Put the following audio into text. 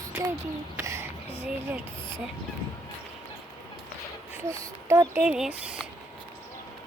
Göstereyim size ilerisi. Şurası da deniz.